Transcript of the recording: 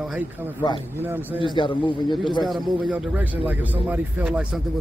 No hate coming from me. You know what I'm saying? You just got to move in your direction. You just got to move in your direction. Like if somebody felt like something was